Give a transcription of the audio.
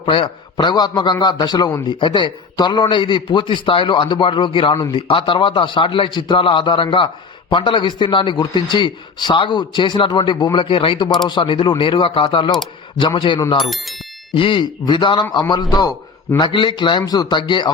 ప్రయోగాత్మకంగా దశలో ఉంది. అయితే త్వరలోనే ఇది పూర్తి స్థాయిలో అందుబాటులోకి రానుంది. ఆ తర్వాత శాటిలైట్ చిత్రాల ఆధారంగా పంటల విస్తీర్ణాన్ని గుర్తించి సాగు చేసినటువంటి భూములకే రైతు భరోసా నిధులు నేరుగా ఖాతాల్లో జమ చేయనున్నారు. ఈ విధానం అమలుతో నకిలీ క్లెయిమ్స్ తగ్గే.